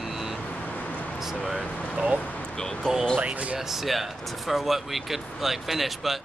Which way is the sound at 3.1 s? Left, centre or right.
Right.